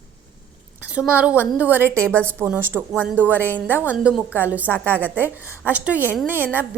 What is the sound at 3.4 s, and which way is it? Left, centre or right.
Speech, centre.